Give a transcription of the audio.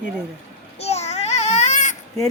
இரு இரு.